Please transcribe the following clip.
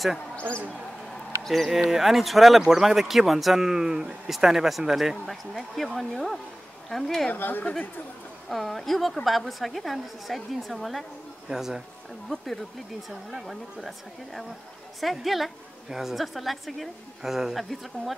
हजुर। ए अनि छोरालाई भोट माग्दा के भन्छन् स्थानीय बासिन्दाले? बासिन्दा के भन्ने हो, हामीले भर्खरै युवकको बाबु छ कि हामीले सायद दिन्छौँ होला, हजुर, गोप्य रूपले दिन्छौँ होला भन्ने कुरा छ कि अब सायद देला जस्तो लाग्छ कि। हजुर, भित्रको।